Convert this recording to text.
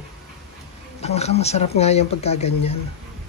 Tanga ka, masarap nga yung pagkaganyan.